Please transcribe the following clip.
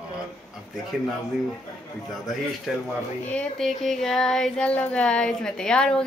और अब देखिए नाज़नीन कुछ ज़्यादा ही स्टाइल मार रही है। ये देखिए guys, hello guys, मैं तैयार हो।